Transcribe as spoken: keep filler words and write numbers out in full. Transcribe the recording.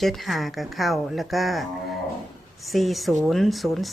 เจ็ดห้าก็เข้า แล้วก็ สี่ศูนย์ศูนย์